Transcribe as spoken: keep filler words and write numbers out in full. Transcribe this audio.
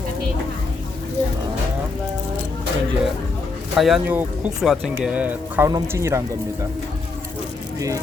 아, 이제 하얀 요 국수 같은 게 ข้าวหนมจีน이란 겁니다. 이.